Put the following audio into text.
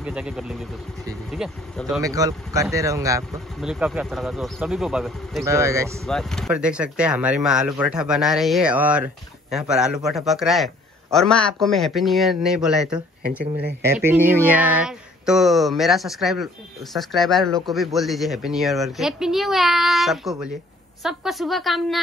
आगे जाके कर लेंगे कुछ। ठीक है। तो मैं कॉल करते रहूंगा आपको। मुझे काफी अच्छा लगा। तो सभी को bye bye, bye bye guys. Bye. पर देख सकते हैं हमारी माँ आलू पराठा बना रही है और यहाँ पर आलू पराठा पक रहा है। और माँ आपको मैं happy new year नहीं बोला है तो हैंडशेक मिले happy new year. तो मेरा सब्सक्राइबर लोग को भी बोल दीजिए happy new year बोल के। Happy new year सबको बोलिए, सबको शुभकामना।